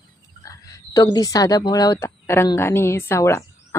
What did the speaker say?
तो अगदी साधा भोळा होता, रंगाने सावळा.